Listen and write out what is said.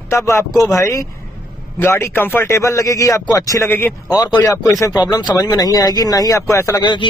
तब आपको भाई गाड़ी कंफर्टेबल लगेगी, आपको अच्छी लगेगी और कोई आपको इसमें प्रॉब्लम समझ में नहीं आएगी, ना ही आपको ऐसा लगेगा कि।